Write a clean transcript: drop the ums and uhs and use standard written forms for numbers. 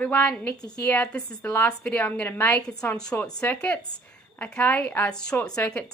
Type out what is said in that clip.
Everyone, Nikki here. This is the last video I'm going to make. It's on short circuits. Okay, short circuit.